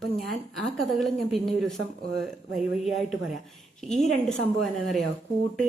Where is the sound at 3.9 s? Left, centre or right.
Centre.